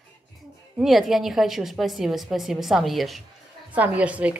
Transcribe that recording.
Нет, я не хочу, спасибо, спасибо. Сам ешь. Сам ешь свои.